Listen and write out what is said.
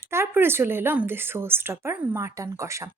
তারপরে চলে এলো আমাদের show stopper mutton কষা।